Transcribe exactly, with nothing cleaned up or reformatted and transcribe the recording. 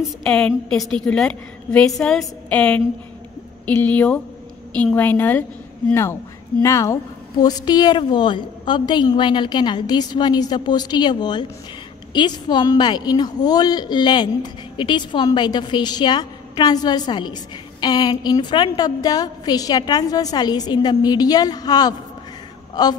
And testicular vessels and ilioinguinal nerve. Now posterior wall of the inguinal canal, this one is the posterior wall, is formed by, in whole length it is formed by the fascia transversalis, and in front of the fascia transversalis, in the medial half of